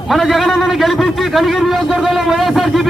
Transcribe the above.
మన జగనన్నను గెలిపించి కనిగిరి నియోజకవర్గంలో వైఎస్ఆర్సీపీ.